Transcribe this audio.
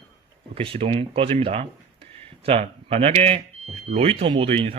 이렇게 시동 꺼집니다. 자, 만약에 로이터 모드인